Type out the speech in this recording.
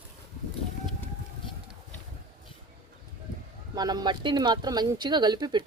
మనం మట్టిని మాత్రం మంచిగా కలిపి.